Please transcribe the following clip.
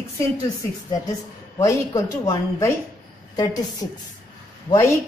6 into 6, that is y equal to 1 by 36. Y.